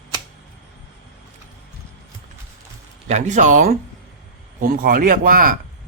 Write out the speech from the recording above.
อย่างที่สอง ผมขอเรียกว่า